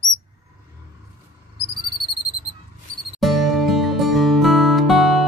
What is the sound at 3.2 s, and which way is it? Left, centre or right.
Music, centre.